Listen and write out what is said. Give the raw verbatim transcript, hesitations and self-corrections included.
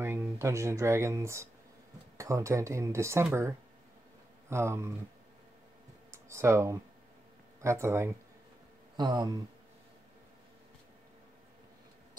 Dungeons and Dragons content in December. Um, so that's a thing. Um,